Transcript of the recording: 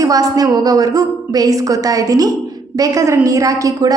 ವಾಸನೆ ಹೋಗೋವರೆಗೂ ಬೇಯಿಸ್ಕೊತಾ ಇದ್ದೀನಿ. ಬೇಕಾದರೆ ನೀರು ಹಾಕಿ ಕೂಡ.